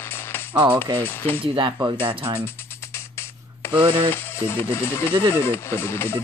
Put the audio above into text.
Oh, okay. Didn't do that bug that time.